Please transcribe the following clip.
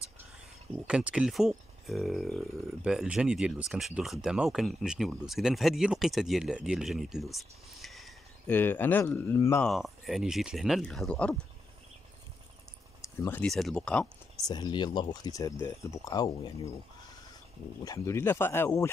وكنتكلفوا بالجني ديال اللوز، كنشدوا الخدامة وكنجنيو اللوز. إذا فهذه هي الوقيته ديال الجني ديال اللوز. أنا لما يعني جيت لهنا لهذه الأرض، لما خديت هذه البقعة، سهل لي الله وخديت هذه البقعة، ويعني والحمد لله. فاول.